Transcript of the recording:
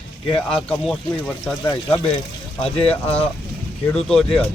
કે આ કમોસમી વરસાદના હિસાબે આજે આ ખેડૂતો જે